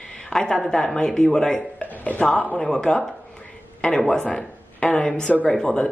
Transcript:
I thought that that might be what I thought when I woke up, and it wasn't. And I'm so grateful that